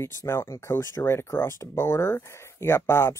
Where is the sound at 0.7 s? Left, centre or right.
Left.